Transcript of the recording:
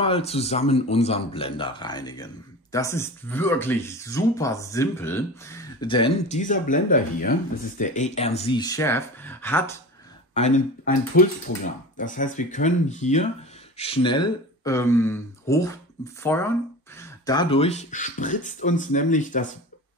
Mal zusammen unseren Blender reinigen. Das ist wirklich super simpel, denn dieser Blender hier, das ist der AMZCHEF, hat ein Pulsprogramm. Das heißt, wir können hier schnell hochfeuern. Dadurch spritzt uns nämlich das